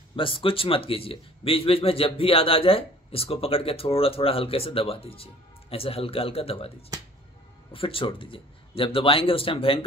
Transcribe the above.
बस कुछ मत कीजिए। बीच बीच में जब भी याद आ जाए इसको पकड़ के थोड़ा थोड़ा हल्के से दबा दीजिए, ऐसे हल्का हल्का दबा दीजिए और फिर छोड़ दीजिए। जब दबाएंगे उस टाइम भयंकर।